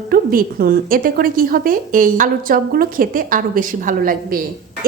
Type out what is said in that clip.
একটু বিট নুন। এতে করে কি হবে, এই আলুর চপগুলো খেতে আরও বেশি ভালো লাগবে।